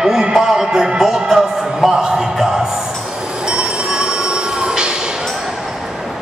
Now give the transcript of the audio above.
Un par de botas mágicas.